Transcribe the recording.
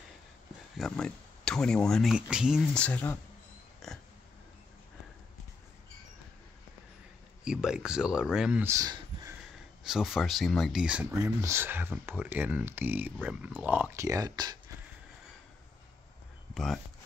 Got my 2118 set up. Ebikezilla rims. So far seem like decent rims. Haven't put in the rim lock yet, but